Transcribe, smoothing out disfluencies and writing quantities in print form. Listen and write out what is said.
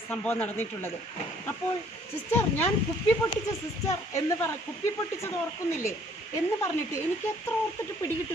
സംഭവം നടന്നിട്ടുള്ളത്. അപ്പോൾ സിസ്റ്റർ, ഞാൻ കുപ്പി പൊട്ടിച്ച സിസ്റ്റർ എന്ന് കുപ്പി പൊട്ടിച്ചത് ഓർക്കുന്നില്ലേ എന്ന് പറഞ്ഞിട്ട് എനിക്ക് എത്ര ഓർത്തിട്ട് പിടികിട്ടുന്നില്ല.